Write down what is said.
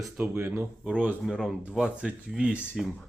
Хрестовину розміром 28.